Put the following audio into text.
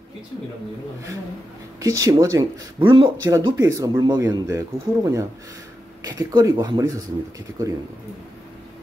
기침이랑 이런 건 하나요? 기침 어제 제가 눕혀 있어가 물 먹였는데 그 후로 그냥 캑캑거리고 한 번 있었습니다. 캑캑거리는 거.